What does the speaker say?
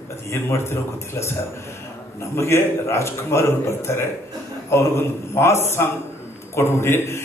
ಅದು ಏನು ಮಾಡ್ತೀರೋ ಗೊತ್ತಿಲ್ಲ ಸರ್. ನಮಗೆ ರಾಜ್ಕುಮಾರ್ ಅವರು ಬರ್ತಾರೆ, ಅವ್ರಿಗೊಂದು ಮಾಸ್ ಸಾಂಗ್ ಕೊಟ್ಬಿಡಿ.